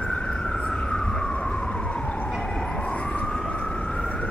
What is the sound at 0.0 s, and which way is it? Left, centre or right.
Emergency vehicle, centre.